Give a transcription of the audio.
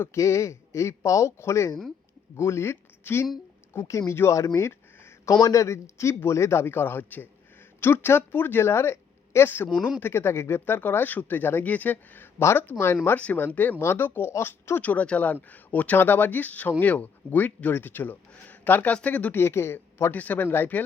কে এই পাও খোলেন গুলির চীন কুকি মিজো আর্মির commander in chief বলে দাবি করা হচ্ছে। চুরচাঁদপুর জেলার এস মুনুম থেকে তাকে গ্রেপ্তার করা হয়। সূত্রে জানা গিয়েছে, ভারত মায়ানমার সীমান্তে মাদক ও অস্ত্র চোরাচালান ও চাঁদাবাজির সঙ্গেও গুইট জড়িত ছিল। তার কাছ থেকে দুটি AK-47 rifle.